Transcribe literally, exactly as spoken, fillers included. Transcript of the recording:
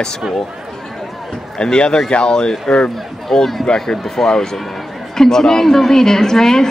School, and the other gal, or old record before I was in there. But, um, Continuing the lead is Reyes.